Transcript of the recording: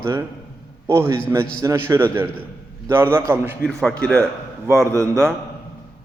O hizmetçisine şöyle derdi. Darda kalmış bir fakire vardığında.